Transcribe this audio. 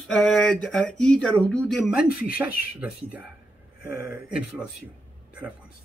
ای در حدود منفی 6 رسیده انفلاسیون در افغانستان.